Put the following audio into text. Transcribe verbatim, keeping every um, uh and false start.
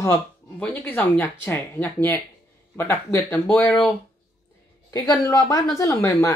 Hợp với những cái dòng nhạc trẻ, nhạc nhẹ và đặc biệt là bolero. Cái gân loa bass nó rất là mềm mại.